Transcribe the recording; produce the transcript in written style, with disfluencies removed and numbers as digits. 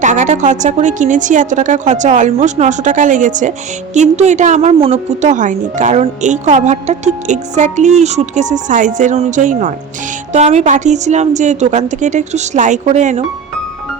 টাকাটা খরচা করে কিনেছি, এত টাকা খরচা, অলমোস্ট 900 টাকা লেগেছে, কিন্তু এটা আমার মনোপুত হয়নি, কারণ এই কভারটা ঠিক এক্স্যাক্টলি সুটকেসের সাইজের অনুযায়ী নয়। তো আমি পাঠিয়েছিলাম যে দোকান থেকে এটা একটু সেলাই করে এনো।